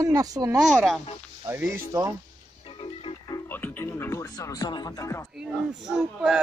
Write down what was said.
Colonna sonora. Hai visto? Ho tutto in una borsa, lo sono fatta grossa. In un super.